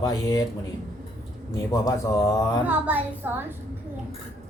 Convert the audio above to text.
พาเฮ็ดมื้อนี้ นี่พ่อพาสอน พ่อไปสอนเพื่อน